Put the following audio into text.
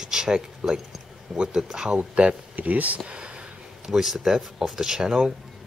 To check like how depth it is, what is the depth of the channel.